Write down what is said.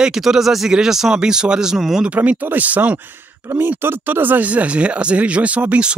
Que todas as igrejas são abençoadas no mundo. Para mim, todas são. Para mim, todas as religiões são abençoadas.